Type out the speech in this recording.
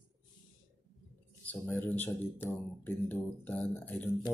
So mayroon siya ditong pindutan. I don't know.